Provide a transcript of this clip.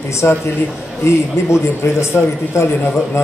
Писатели, и мы будем предоставить Италии на.